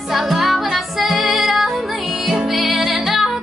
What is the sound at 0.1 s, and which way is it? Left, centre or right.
Music, centre.